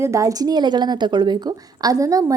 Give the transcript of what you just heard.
ದಾಲ್ಚಿನ್ನಿ ಎಲೆಗಳನ್ನು ತಗೊಳ್ಬೇಕು. ಅದನ್ನು.